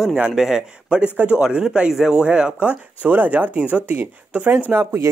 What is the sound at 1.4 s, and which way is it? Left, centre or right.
Speech, centre.